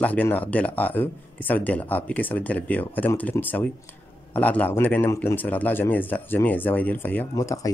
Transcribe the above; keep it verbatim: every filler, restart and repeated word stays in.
لاحظ بأن الضلع A E كيساوي الضلع A B كيساوي الضلع B O، هذا مثلث متساوي الأضلاع. قلنا بأن مثلث متساوي الأضلاع جميع جميع الزوايا ديالو فهي متقايسة.